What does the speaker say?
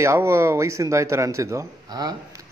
ಯಾವ ವಯಸ್ಸಿಂದ ಈ ಥರ ಅನಿಸಿದ್ದು? ಹಾಂ.